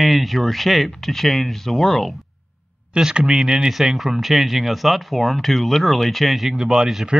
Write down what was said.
Change your shape to change the world. This can mean anything from changing a thought form to literally changing the body's appearance.